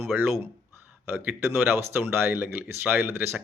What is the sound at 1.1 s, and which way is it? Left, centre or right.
Speech, right.